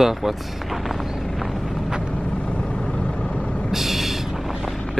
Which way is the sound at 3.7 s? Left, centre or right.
Centre.